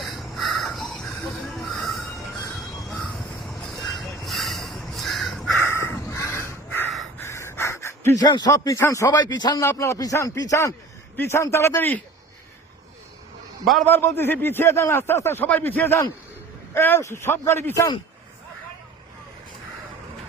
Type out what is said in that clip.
পিছান, সব পিছান, সবাই পিছান না আপনারা, পিছান পিছান পিছান তাড়াতাড়ি। বারবার বলতেছি পিছিয়ে যান, আস্তে আস্তে সবাই পিছিয়ে যান। সব গাড়ি পিছান।